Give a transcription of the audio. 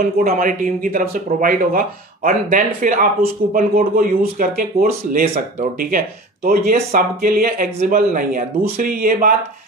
Code हमारी team की तरफ से प्रोवाइड होगा और then फिर आप उस कूपन कोड को यूज करके कोर्स ले सकते हो, ठीक है। तो ये सबके लिए एलिजिबल नहीं है। दूसरी ये बात।